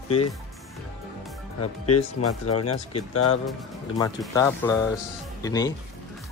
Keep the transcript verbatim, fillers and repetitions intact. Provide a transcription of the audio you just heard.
Habis, habis materialnya sekitar lima juta plus ini.